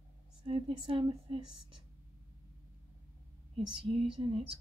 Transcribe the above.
So this amethyst is using its